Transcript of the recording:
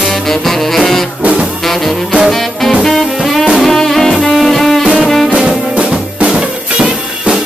(no speech)